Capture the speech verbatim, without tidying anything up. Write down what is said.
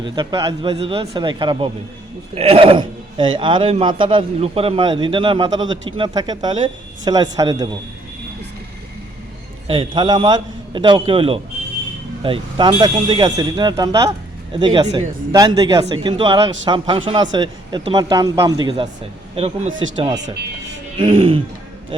দেখো আজ বাজে সেলাই খারাপ হবে। এই আর ওই মাথাটা লুপের রিটার্নের মাথাটা যদি ঠিক না থাকে তাহলে সেলাই ছাড়ে দেবো। এই তাহলে আমার এটা ওকে হইলো। এই টানটা কোন দিকে আছে? রিটার্নের টানটা এদিকে আছে, ডাইন দিকে আছে, কিন্তু আর ফাংশন আছে, এ তোমার টান বাম দিকে যাচ্ছে, এরকম সিস্টেম আছে।